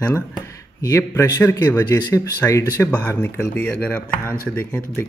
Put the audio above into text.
है ना, ये प्रेशर के वजह से साइड से बाहर निकल गई। अगर आप ध्यान से देखें तो देखिए।